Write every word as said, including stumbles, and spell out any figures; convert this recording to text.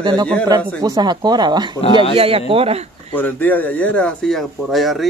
De no comprar pupusas a Cora, ¿va? Y allí hay a Cora. Por el día de ayer hacían por allá arriba.